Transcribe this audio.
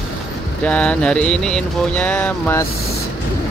Dan hari ini infonya Mas